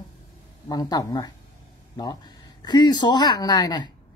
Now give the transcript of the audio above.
Bằng tổng này. Đó. Khi số hạng này này.